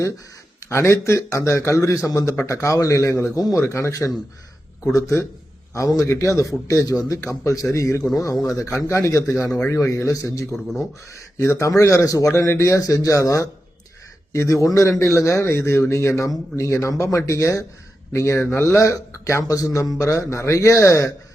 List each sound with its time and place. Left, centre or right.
0.6 s speech: left
3.3 s a man's voice: left
3.6 s a man's voice: left
10.5 s speech: centre
11.1 s speech: left